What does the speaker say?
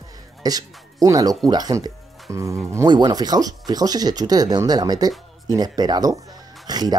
Es una locura, gente. Muy bueno, fijaos, fijaos ese chute desde donde la mete, inesperado. Gira.